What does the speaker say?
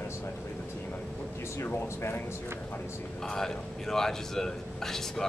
Minutes tonight to lead the team. I mean, do you see your role expanding this year, or how do you see it? I just go.